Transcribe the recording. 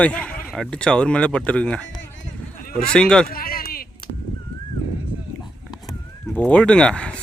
அடிச்சு அவர் மேலே பட்டுருக்குங்க. ஒரு சிங்கிள். போல்டுங்க.